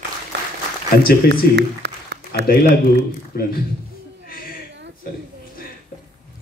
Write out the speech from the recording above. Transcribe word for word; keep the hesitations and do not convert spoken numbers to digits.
అని చెప్పేసి ఆ డైలాగు ఇప్పుడు సరే.